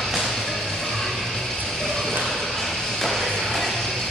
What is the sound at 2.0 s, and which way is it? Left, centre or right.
Music, centre.